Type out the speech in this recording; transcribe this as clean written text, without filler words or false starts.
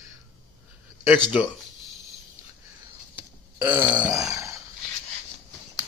X-Duck.